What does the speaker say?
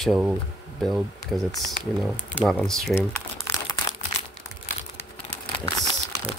Chill build because it's, you know, not on stream. Let's